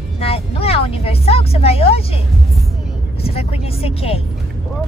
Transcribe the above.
Não é a Universal que você vai hoje? Sim. Você vai conhecer quem? O